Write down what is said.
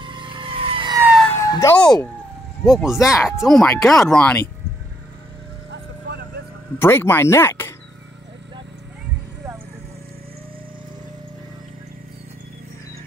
Oh, what was that? Oh my God, Ronnie. That's the fun of this one. Break my neck. Exactly. Do that with this one.